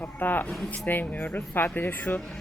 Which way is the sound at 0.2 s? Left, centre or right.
Left.